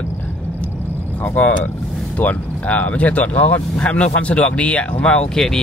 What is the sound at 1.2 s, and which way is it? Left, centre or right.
Speech, left.